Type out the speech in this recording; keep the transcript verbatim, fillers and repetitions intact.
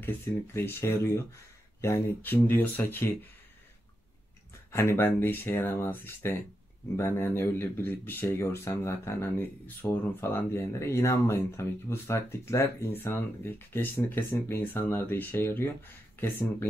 Kesinlikle işe yarıyor. Yani kim diyorsa ki hani bende işe yaramaz, işte ben yani öyle bir, bir şey görsem zaten hani soğurum falan diyenlere inanmayın tabii ki. Bu taktikler insanın kesinlikle, kesinlikle insanlarda işe yarıyor. Kesinlikle.